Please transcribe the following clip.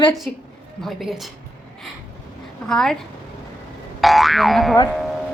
যাচ্ছি, ভয় পেয়ে গেছে। আর রান্নাঘর।